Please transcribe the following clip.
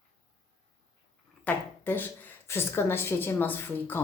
Tak też wszystko na świecie ma swój koniec.